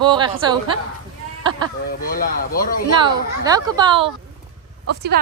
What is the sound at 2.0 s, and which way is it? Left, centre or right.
Speech, left.